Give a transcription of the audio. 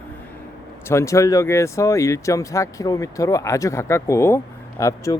전철역에서 1.4km로 아주 가깝고 앞쪽.